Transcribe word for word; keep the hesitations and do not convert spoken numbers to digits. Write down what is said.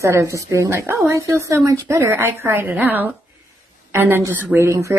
Instead of just being like, oh, I feel so much better, I cried it out, and then just waiting for